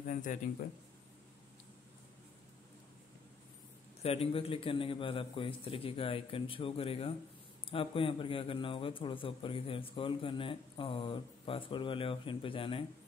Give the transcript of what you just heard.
Friend setting पर click करने के बाद आपको इस तरीके का आइकन शो करेगा। आपको यहाँ पर क्या करना होगा, थोड़ा सा ऊपर की साइड स्क्रॉल करना है और पासवर्ड वाले ऑप्शन पर जाना है।